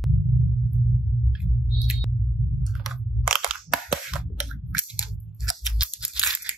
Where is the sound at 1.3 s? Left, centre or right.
Centre.